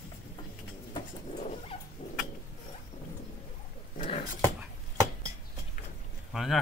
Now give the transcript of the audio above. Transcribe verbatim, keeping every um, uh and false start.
完事儿。